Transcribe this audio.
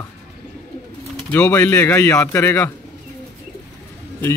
जो भाई लेगा याद करेगा।